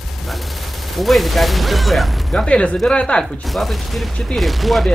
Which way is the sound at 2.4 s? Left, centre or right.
Left.